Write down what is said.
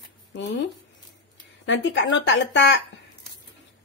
Ni. Nanti Kak Noh tak letak.